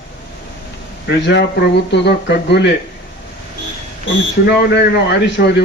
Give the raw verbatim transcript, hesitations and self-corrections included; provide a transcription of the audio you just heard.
ಪ್ರಜಾಪ್ರಭುತ್ವದ ಕಗ್ಗೊಲೆ. ಒಂದು ಚುನಾವಣೆಗೆ ನಾವು ಆರಿಸಿ ಹೋದೆವು.